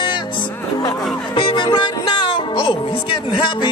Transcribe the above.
Even right now. Oh, he's getting happy.